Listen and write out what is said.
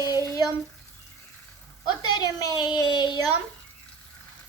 ഒത്തൊരുമയെയും.